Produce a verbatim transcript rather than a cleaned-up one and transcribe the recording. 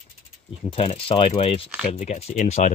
You can turn it sideways so that it gets the inside of